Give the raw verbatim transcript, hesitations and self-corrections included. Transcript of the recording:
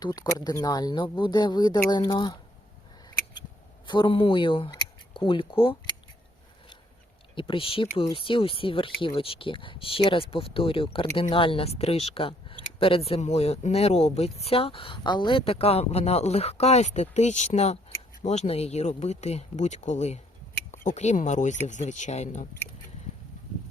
Тут кардинально буде видалено. Формую кульку і прищіпую усі-усі верхівочки. Ще раз повторюю, кардинальна стрижка перед зимою не робиться, але така вона легка, естетична, можна її робити будь-коли, окрім морозів, звичайно.